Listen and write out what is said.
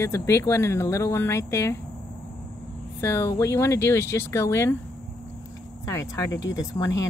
There's a big one and a little one right there. So what you want to do is just go in. Sorry, it's hard to do this one hand.